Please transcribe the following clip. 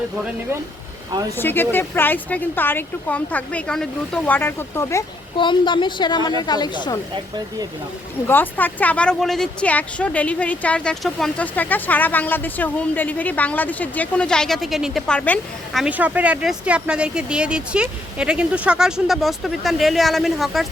ধরে নেবেন আমাদের সঙ্গে। সেক্ষেত্রে প্রাইসটা কিন্তু আর একটু কম থাকবে, এই কারণে দ্রুত অর্ডার করতে হবে। কম দামে সেরা মানের কালেকশন। একবারে দিয়ে দিলাম। গজ থাকছে, আবারও বলে দিচ্ছি 100, ডেলিভারি চার্জ 150 টাকা। সারা বাংলাদেশে হোম ডেলিভারি, বাংলাদেশের যে কোনো জায়গা থেকে নিতে পারবেন। আমি শপের অ্যাড্রেসটি আপনাদেরকে দিয়ে দিচ্ছি। এটা কিন্তু সকাল সন্ধ্যা বস্ত্রবিতান, রেলওয়ে আলামিন হকার্স।